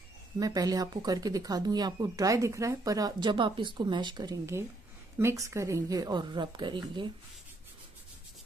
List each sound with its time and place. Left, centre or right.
0.4 s speech: centre